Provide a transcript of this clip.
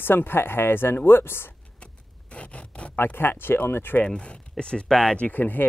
Some pet hairs and whoops, I catch it on the trim. This is bad, you can hear